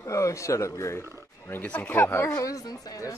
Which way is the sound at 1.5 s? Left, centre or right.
Left.